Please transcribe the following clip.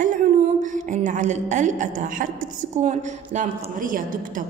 العلوم. عندنا على ال أتى حركة سكون، لام قمرية تكتب.